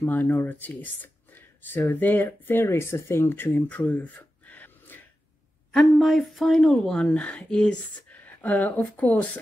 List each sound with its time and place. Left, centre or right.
0.0 s speech: left
5.7 s speech: centre